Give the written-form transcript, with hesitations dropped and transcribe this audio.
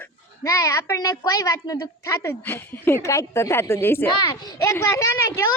ના, આપણને કોઈ વાતનું દુઃખ થતું જ નથી. કાંઈક તો થતું જ હશે. ના, એક વાર છે ને કેવું.